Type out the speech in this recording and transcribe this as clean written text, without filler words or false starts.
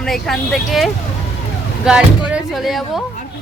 আমরা এখান থেকে গাড়ি করে চলে যাব।